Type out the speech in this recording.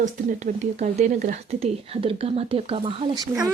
వస్తున్నటువంటి యొక్క అరుదైన గ్రహస్థితి ఆ దుర్గామాత యొక్క మహాలక్ష్మి.